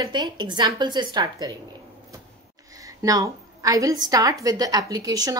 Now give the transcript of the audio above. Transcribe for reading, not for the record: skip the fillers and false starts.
करते हैं, एग्जाम्पल से स्टार्ट करेंगे। Now I will start with the application.